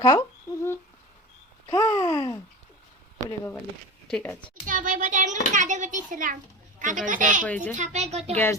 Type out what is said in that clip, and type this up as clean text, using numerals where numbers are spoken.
খাও, খা। ওরে বাবালে, ঠিক আছে। দেখো এই যে গ্যাস।